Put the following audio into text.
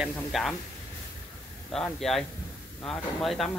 Em thông cảm. Đó anh chị ơi, nó cũng mới tắm.